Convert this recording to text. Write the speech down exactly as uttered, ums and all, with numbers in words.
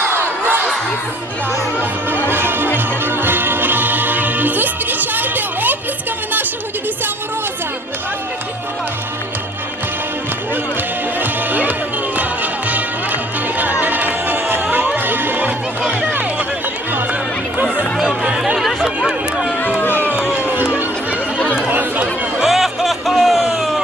Зустрічайте оплесками нашого дідуся Мороза!